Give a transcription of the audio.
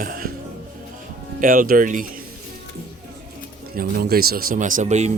Elderly. Tingnan mo naman guys, oh, sumasabay yung